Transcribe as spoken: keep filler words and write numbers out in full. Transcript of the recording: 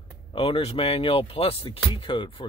Owner's manual plus the key code for